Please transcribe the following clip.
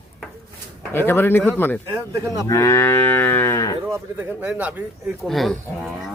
একেবারে নিখুঁত মানের। দেখেন না আপনি, এরও আপনি দেখেন, এই নাভি, এই কম্বল।